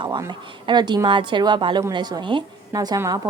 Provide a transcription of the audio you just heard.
သွားမယ်အဲ့တော့ဒီမှာချေတို့ကဘာလုပ်မလဲဆိုရင်နောက်ခြမ်းမှာ